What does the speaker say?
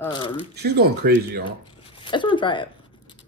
She's going crazy, y'all. I just want to try it.